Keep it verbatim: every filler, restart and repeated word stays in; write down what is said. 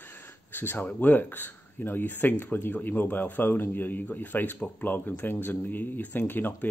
This is how it works. You know, you think when you've got your mobile phone and you, you've got your Facebook blog and things, and you, you think you're not being